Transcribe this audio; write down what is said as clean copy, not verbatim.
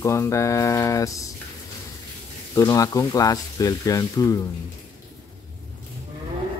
Kontes Tulungagung kelas Belgian Bull.